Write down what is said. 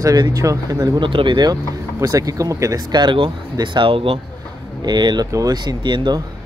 Les había dicho en algún otro video, pues aquí como que descargo, desahogo lo que voy sintiendo.